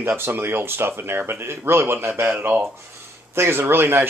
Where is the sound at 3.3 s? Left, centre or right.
Right.